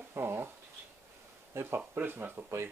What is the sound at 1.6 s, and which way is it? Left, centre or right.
Speech, right.